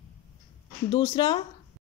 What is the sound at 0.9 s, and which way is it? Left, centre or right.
Speech, centre.